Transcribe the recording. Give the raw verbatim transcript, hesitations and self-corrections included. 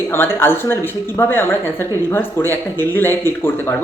আমাদের আলোচনার বিষয়, কিভাবে আমরা ক্যান্সারকে রিভার্স করে একটা healthy life lead করতে পারবো।